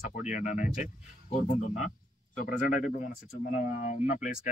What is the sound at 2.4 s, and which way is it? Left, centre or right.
Speech, left.